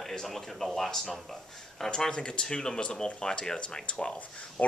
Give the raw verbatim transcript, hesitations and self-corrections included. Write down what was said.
Is I'm looking at the last number, and I'm trying to think of two numbers that multiply together to make twelve.